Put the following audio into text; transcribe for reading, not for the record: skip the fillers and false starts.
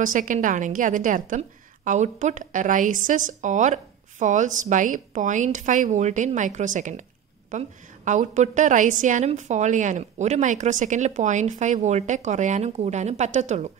Second ആണെങ്കിൽ അതിന്റെ അർത്ഥം output rises or falls by 0.5 volt in micro second. അപ്പം ഔട്ട്പുട്ട് റൈസ് ചെയ്യാനും ഫോൾ ചെയ്യാനും ഒരു മൈക്രോ സെക്കൻഡിൽ 0.5 വോൾട്ടേ കുറയാനും കൂടാനും പറ്റത്തുള്ളൂ.